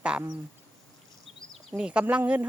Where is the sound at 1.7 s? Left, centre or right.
Centre.